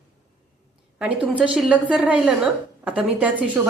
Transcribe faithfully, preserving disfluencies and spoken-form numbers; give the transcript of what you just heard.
आणि तुमचं शिल्लक जर राहिलं ना, आता मी त्याच हिशोबाने.